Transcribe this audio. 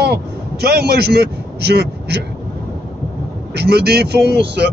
Tu vois, moi, je me défonce.